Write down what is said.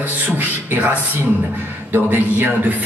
Souche et racine dans des liens de